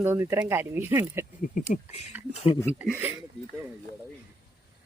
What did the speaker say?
തോന്നുന്നു ഇത്രയും കരിമീനുണ്ട്.